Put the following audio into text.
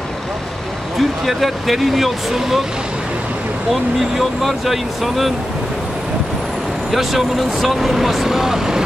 Türkiye'de derin yoksulluk 10 milyonlarca insanın yaşamının savrulmasına.